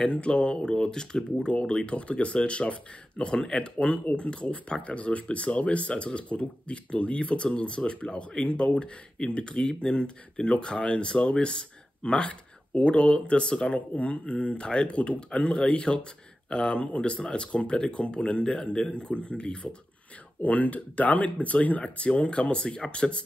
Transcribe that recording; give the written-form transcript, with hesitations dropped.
Händler oder Distributor oder die Tochtergesellschaft noch ein Add-on oben drauf packt, also zum Beispiel Service, also das Produkt nicht nur liefert, sondern zum Beispiel auch einbaut, in Betrieb nimmt, den lokalen Service macht oder das sogar noch um ein Teilprodukt anreichert und das dann als komplette Komponente an den Endkunden liefert. Und damit, mit solchen Aktionen, kann man sich absetzen.